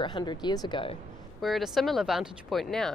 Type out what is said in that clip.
100 years ago. We're at a similar vantage point now.